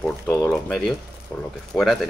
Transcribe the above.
Por todos los medios, por lo que fuera.